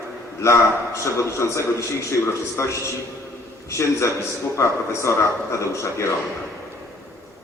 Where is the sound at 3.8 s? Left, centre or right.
Left.